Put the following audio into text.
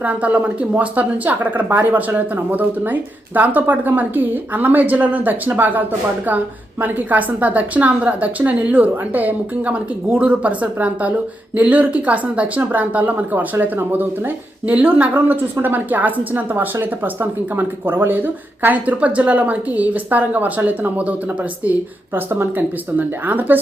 ప్రాంతాల్లో మనకి మోస్తరు నుంచి అక్కడక్కడ భారీ వర్షాలు అయితే నమోదవుతున్నాయి. దాంతోపాటుగా మనకి అన్నమయ్య జిల్లాలోని దక్షిణ భాగాలతో పాటుగా మనకి కాసంత దక్షిణ ఆంధ్ర, దక్షిణ నెల్లూరు అంటే ముఖ్యంగా మనకి గూడూరు పరిసర ప్రాంతాలు, నెల్లూరుకి కాసంత దక్షిణ ప్రాంతాల్లో మనకి వర్షాలు అయితే నమోదవుతున్నాయి. నెల్లూరు నగరంలో చూసుకుంటే మనకి ఆశించినంత వర్షాలు అయితే ప్రస్తుతానికి ఇంకా మనకి కురవలేదు. కానీ తిరుపతి జిల్లాలో మనకి విస్తారంగా వర్షాలు అయితే నమోదవుతున్న పరిస్థితి ప్రస్తుతం మనకి కనిపిస్తుందండి. ఆంధ్రప్రదేశ్.